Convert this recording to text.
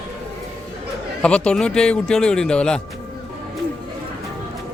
അപ്പോൾ 97 കുട്ടികൾ ഇവിടെ ഉണ്ടാവും അല്ലേ?